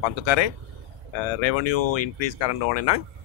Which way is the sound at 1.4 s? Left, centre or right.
Left.